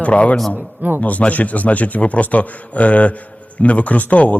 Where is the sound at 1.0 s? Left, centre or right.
Left.